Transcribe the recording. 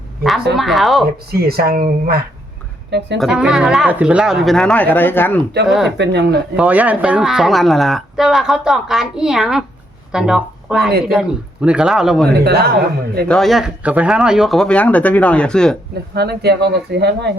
ถามผู้มาเอา เอฟซีสั่งมา จัก ก็ สั่งมาเอาลาว ก็สิเป็นลาวสิเป็นฮานอยก็ได้คือกัน จักว่าสิเป็นหยังล่ะ เพราะว่าย้ายไปสองอันและล่ะ แต่ว่าเขาต้องการอีหยัง สันดอกว่าอยู่เดี๋ยวนี้ มื้อนี้ก็ลาวแล้วมื้อนี้ ก็ลาว แต่ว่าย้ายก็ไปฮานอยอยู่ก็บ่เป็นหยังแต่พี่น้องอยากซื้อ หาลางเทื่อเขาก็สิฮานอย